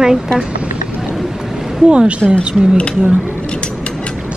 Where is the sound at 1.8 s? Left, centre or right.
Right.